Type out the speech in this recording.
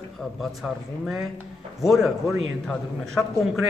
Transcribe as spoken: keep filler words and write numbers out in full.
Բացառվում է, որը, որը ենթադրում է շատ կոնկրետ։